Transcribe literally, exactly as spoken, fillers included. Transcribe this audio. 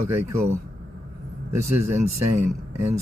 Okay, cool. This is insane. Insane.